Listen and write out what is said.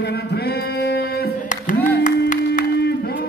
Tres.